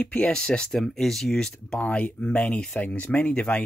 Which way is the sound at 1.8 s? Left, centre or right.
Left.